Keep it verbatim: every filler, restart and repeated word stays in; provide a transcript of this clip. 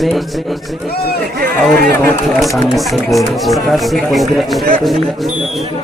और ये बहुत ही आसानी से गोल। इस प्रकार से कोलेबिरा।